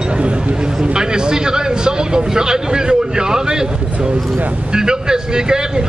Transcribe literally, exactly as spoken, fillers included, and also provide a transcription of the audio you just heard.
Eine sichere Entsorgung für eine Million Jahre, die wird es nie geben.